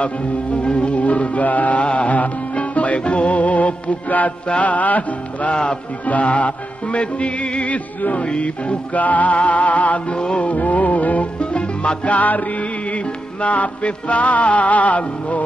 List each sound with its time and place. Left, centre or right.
0.6 s music: left
5.5 s music: left
6.0 s music: left
8.9 s music: left
10.5 s music: left